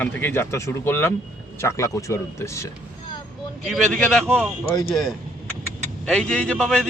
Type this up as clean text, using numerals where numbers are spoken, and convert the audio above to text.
এখান থেকেই যাত্রা শুরু করলাম চাকলা কচুয়ার উদ্দেশ্যে। কি এদিকে দেখো, ওই যে এই যে বাবা।